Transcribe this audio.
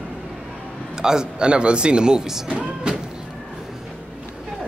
I never seen the movies.